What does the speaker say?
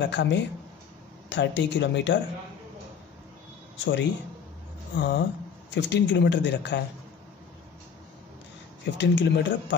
रखा हमें 30 kilometre, sorry 15 kilometre दे रखा है, 15 kilometre.